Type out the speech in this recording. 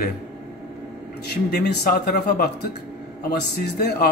Şimdi demin sağ tarafa baktık ama sizde